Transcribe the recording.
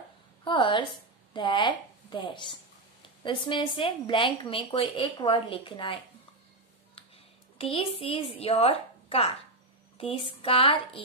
hers, their, theirs. उसमें से blank में कोई एक वर्ड लिखना है। This is your car. This car.